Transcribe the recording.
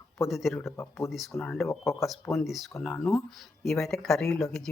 పొద్దుతిరుగుడు పప్పు తీసుకున్నాను అండి. ఒక్కొక్క స్పూన్ తీసుకున్నాను. ఇవైతే కర్రీలోకి.